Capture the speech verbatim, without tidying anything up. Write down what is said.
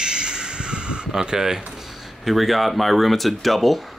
Okay, here we got my room. It's a double.